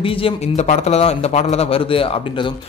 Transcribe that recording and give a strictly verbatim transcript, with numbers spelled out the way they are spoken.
BGM இந்த படத்தில் தான் இந்த பாடலில் தான் வருது அப்படின்றதும்.